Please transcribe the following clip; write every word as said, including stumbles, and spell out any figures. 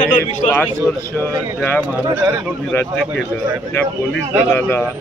पाच वर्ष ज्या महाराष्ट्रात तुम्ही राज्य केलं त्या पोलीस दलाला.